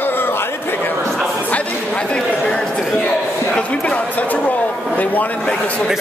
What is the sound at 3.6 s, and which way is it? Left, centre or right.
Speech, left.